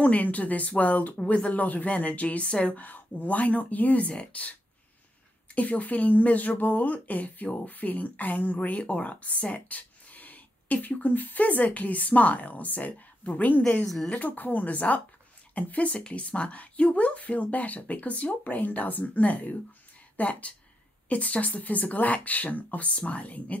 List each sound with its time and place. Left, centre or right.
0.0 s speech: left
13.8 s speech: centre
14.1 s speech: left